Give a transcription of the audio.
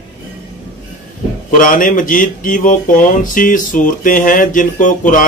कुरान मजीद की वो कौन सी सूरतें हैं जिनको कुरान